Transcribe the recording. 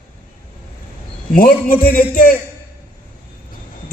मोठमोठे नेते.